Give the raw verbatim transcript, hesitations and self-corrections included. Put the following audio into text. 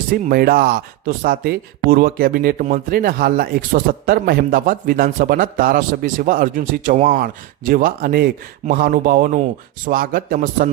મૈડા, તો સાથે પૂર્વ કેબિનેટ મંત્રી અને હાલના એકસો સત્તર મહેમદાવાદ વિધાનસભાના ધારાસભ્ય સેવા અર્જુનસિંહ ચૌહાણ જેવા અનેક મહાનુભાવોનું સ્વાગત તેમજ સન્માન.